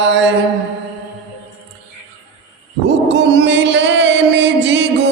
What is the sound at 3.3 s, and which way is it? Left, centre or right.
Music, right.